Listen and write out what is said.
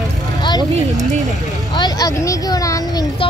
और वो भी हिंदी में। और अग्नि की उड़ान, विंग्स।